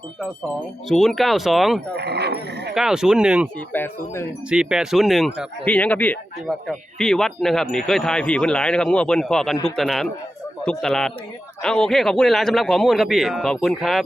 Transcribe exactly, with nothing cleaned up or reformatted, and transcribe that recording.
ศูนย์เก้าสอง ศูนย์เก้าสอง เก้าศูนย์หนึ่ง สี่แปดศูนย์หนึ่ง สี่แปดศูนย์หนึ่ง ครับผม พี่หยังครับพี่ ที่วัดครับ พี่วัดนะครับนี่เคยทายพี่เพิ่นหลายนะครับงัวเพิ่นพ่อกันทุกสนามทุกตลาดเอาโอเคขอบคุณหลายๆสำหรับข้อมูลครับพี่ขอบคุณครับ